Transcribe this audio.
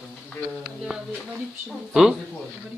М?